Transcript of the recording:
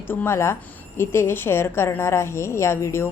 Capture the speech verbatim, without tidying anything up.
तुम्हाला इथे शेअर करणार आहे या व्हिडिओ.